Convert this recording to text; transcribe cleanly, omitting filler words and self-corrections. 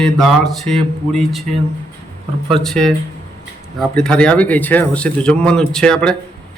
દાળ છે, પૂરી છે, ફરફર છે. આપણી થાળી આવી ગઈ છે. હવે સીધું જમવાનું જ છે આપણે.